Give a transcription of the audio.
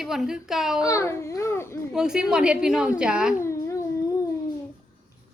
มอนคือเก่า เบิ่งซิมอนเฮ็ดพี่น้องจ๋า